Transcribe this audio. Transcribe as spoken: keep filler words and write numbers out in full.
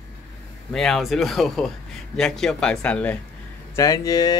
ไม่เอาสิลูก ยักเขี้ยวปากสั่นเลย ใจเย็